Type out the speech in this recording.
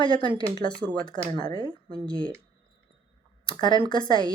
माझ्या कंटेंटला सुरुवात करणार आहे. म्हणजे कारण कसं आहे.